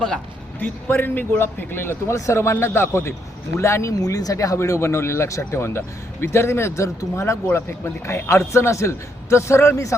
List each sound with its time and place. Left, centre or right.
0.6 s a man's voice: left
4.0 s a man's voice: left